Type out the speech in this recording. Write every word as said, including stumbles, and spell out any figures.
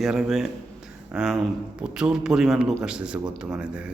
আরবে প্রচুর পরিমাণ লোক আসতেছে বর্তমানে দেখা।